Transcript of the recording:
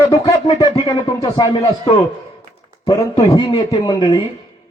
दुःखात मी त्या ठिकाणी तुमच्या सामील असतो. परंतु ही नेते मंडळी.